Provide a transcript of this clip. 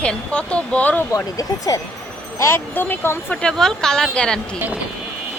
কত বড় বডি দেখেছেন, একদমই comfortable, colour guarantee.